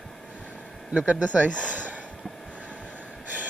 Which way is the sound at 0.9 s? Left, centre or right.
Right.